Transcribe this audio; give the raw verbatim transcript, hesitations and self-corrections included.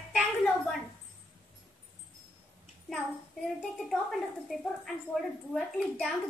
Rectangular one. Now we're going to take the top end of the paper and fold it directly down to